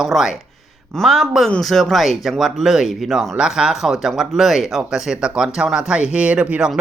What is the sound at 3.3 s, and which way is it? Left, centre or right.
Speech, centre.